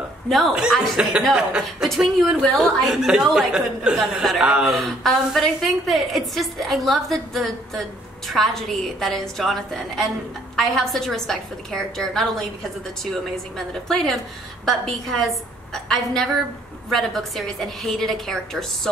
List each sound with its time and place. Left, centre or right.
0.3 s a woman's voice: centre
4.7 s a woman's voice: centre